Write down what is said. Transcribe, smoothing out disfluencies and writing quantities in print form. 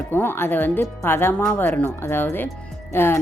இருக்கும். அதை வந்து பதமாக வரணும். அதாவது.